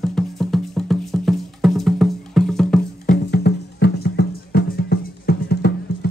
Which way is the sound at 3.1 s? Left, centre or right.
Left.